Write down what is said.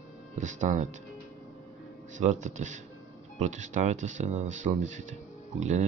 Застанете. Свртете се. Спротивставете се на насилниците. Погледнете.